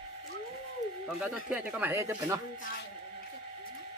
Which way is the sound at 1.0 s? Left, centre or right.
Centre.